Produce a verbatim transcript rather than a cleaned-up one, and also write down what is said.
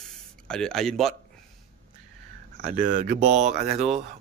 Ada iron board. Ada gebor kat atas tu.